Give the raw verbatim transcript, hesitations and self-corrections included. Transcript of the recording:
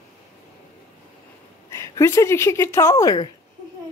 Who said you could get taller?